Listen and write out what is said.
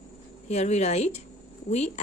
Here we write, we